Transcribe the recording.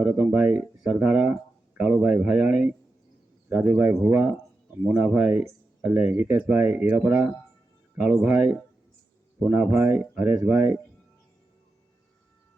Narottambhai Sardhara, Kalubhai Bhayani, Rajubhai ભુવા, મુનાભાઈ એટલે હિતેશભાઈ હિરપરા, કાળુભાઈ, પુનાભાઈ, હરેશભાઈ.